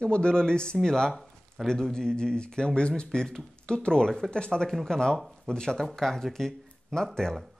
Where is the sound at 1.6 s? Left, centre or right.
Centre.